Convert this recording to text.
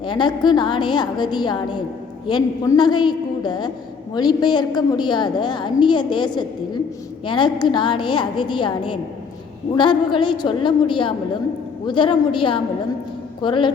எனக்கு நானே அகதியானேன். என் புன்னகையைக்கூட மொழிபெயர்க்க முடியாத அந்நிய தேசத்தில் எனக்கு நானே அகதியானேன். உணர்வுகளைச் சொல்ல முடியாமலும் உதற முடியாமலும்.